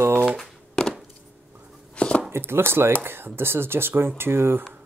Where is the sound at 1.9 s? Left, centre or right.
Left.